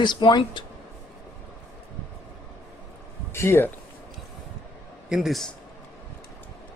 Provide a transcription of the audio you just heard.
This point here in this.